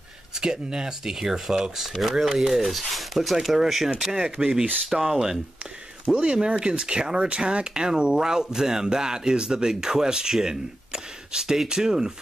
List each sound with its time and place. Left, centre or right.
0.3 s speech: centre
1.9 s speech: centre
4.1 s speech: centre
6.2 s speech: right